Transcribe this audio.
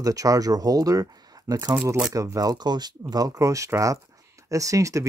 The charger holder, and it comes with like a Velcro strap. It seems to be